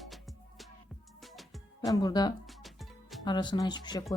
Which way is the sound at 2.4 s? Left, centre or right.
Centre.